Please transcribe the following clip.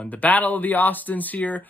The Battle of the Austins here.